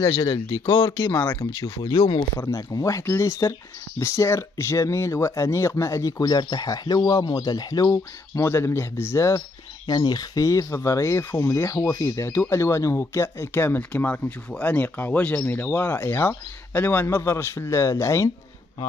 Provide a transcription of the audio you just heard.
جلال الديكور. كيما راكم تشوفوا اليوم وفرنا لكم واحد الليستر بسعر جميل وانيق، مع les couleurs تاعها حلوة، موديل حلو، موديل مليح بزاف، يعني خفيف ظريف ومليح هو في ذاته. ألوانه كامل كما راكم تشوفوا انيقه وجميلة ورائعة، ألوان ما تضرش في العين.